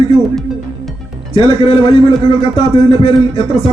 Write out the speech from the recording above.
ചേലക്കരയിലെ വഴിവിളക്കുകൾ കത്താത്തതിന്റെ പേരിൽ എത്ര